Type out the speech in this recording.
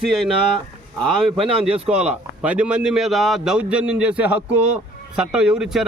అయినా ఆమె పని ఆమె చేసుకోవాలా. 10 మంది మీద దౌర్జన్యం చేసే హక్కు చట్టం ఎవరిచ్చారు?